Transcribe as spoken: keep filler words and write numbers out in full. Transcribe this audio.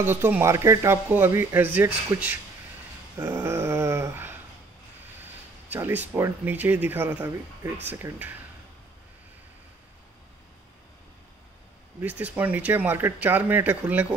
दोस्तों मार्केट आपको अभी S G x कुछ चालीस पॉइंट नीचे ही दिखा रहा था अभी, एक सेकेंड, बीस तीस पॉइंट नीचे है मार्केट। चार मिनट है खुलने को।